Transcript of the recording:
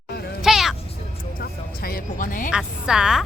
저요. 잘 보관해. 아싸.